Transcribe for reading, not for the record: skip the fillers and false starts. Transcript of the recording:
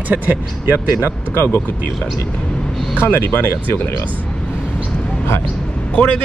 ってやってなんとか動くっていう感じ。かなりバネが強くなります。はい。これで。